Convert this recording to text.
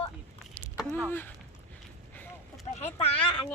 ไปให้ตาอัน